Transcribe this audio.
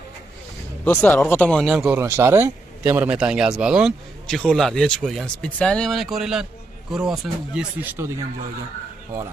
Do'stlar, orqa tomonni ham ko'rinishlari, temir metan gaz balon, чехол larni yechib qo'ygan специальный, mana ko'ringlar. Ko'rib olsin, если что degan joyiga.